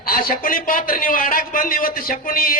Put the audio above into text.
ಆ ಶಕುನಿ ಪಾತ್ರ ನೀವು ಆಡಾಕ್ ಬಂದ್ ಇವತ್ತು ಶಕುನಿ.